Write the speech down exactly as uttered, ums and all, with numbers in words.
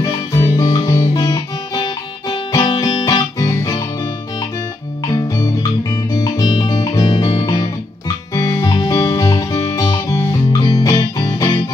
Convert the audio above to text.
And free.